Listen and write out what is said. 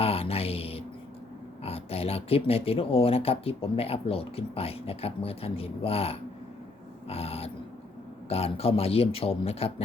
ใน แต่ละคลิปในติโอนะครับที่ผมได้อัปโหลดขึ้นไปนะครับ เมื่อท่านเห็นว่าการเข้ามาเยี่ยมชมนะครับ